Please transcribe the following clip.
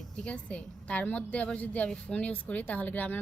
ঠিক আছে? তার মধ্যে আবার যদি আমি ফোন ইউজ করি তাহলে গ্রামের।